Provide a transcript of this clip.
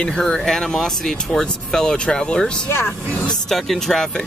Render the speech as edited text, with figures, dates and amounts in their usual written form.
In her animosity towards fellow travelers. Yeah. Stuck in traffic.